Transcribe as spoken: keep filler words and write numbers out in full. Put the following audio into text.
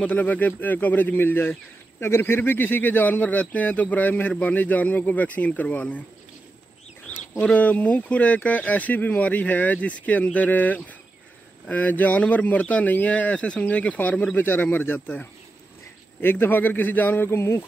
मतलब है कि कवरेज मिल जाए। अगर फिर भी किसी के जानवर रहते हैं तो बराए मेहरबानी जानवरों को वैक्सीन करवा लें। और मुँह खुर एक ऐसी बीमारी है जिसके अंदर जानवर मरता नहीं है, ऐसे समझें कि फार्मर बेचारा मर जाता है। एक दफ़ा अगर किसी जानवर को मुँह।